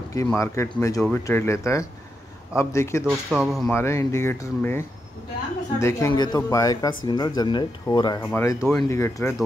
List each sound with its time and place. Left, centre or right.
0.1 s speech: centre
3.1 s speech: centre
3.7 s speech: centre